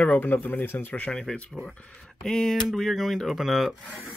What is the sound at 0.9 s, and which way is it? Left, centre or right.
Speech, centre.